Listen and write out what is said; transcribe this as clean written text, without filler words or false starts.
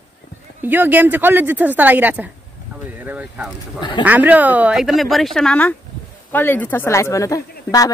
यो game चाहिँ कसले जित्छ जस्तो लागिरहेछ? अब हेरेपछि थाहा हुन्छ। हाम्रो एकदमै वरिष्ठ मामा कसले जित्छ जस्तो लागेछ भन्नु त? बाबा।